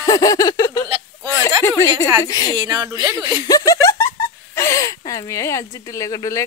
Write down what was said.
डुलेको छ, डुलेको छ आज के न डुले डुले। हामी है आज डुलेको डुलेको।